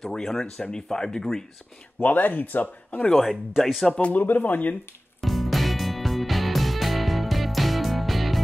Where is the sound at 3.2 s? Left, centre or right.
Centre.